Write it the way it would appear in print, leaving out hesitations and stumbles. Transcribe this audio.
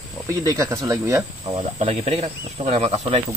Wa pa gyud ka kasulay uyab. Ah, wala pa lagi, pre. Gusto ko na makasulay ko.